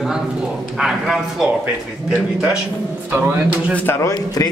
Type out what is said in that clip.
Ground floor. А, ground floor, опять первый этаж. Второй этаж. Второй, третий.